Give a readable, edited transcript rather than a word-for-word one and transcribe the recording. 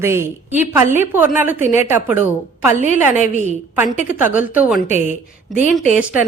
ఈ పల్లీ పూర్ణాలు తినేటప్పుడు పల్లీలు అనేవి పంటికి తగులుతూ ఉంటే దీని టేస్ట్.